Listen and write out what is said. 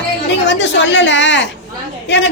நீங்கள் வந்து சொல்லலை. எங்கள்.